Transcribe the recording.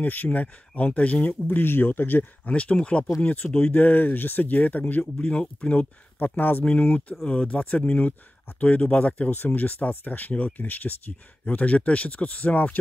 Nevšimne a on té ženě ublíží. Jo? Takže a než tomu chlapovi něco dojde, že se děje, tak může uplynout 15 minut, 20 minut a to je doba, za kterou se může stát strašně velký neštěstí. Jo? Takže to je všecko, co jsem vám chtěl.